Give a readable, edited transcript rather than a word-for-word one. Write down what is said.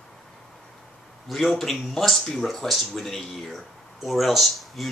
Reopening must be requested within a year, or else you